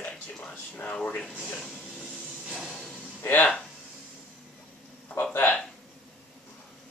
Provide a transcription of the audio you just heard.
Too much. No, we're gonna be good. Yeah. How about that?